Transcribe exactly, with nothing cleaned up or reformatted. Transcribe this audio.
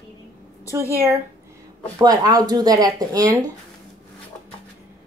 to here, but I'll do that at the end.